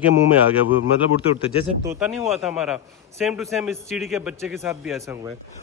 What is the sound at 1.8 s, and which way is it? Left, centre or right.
A man's voice, centre.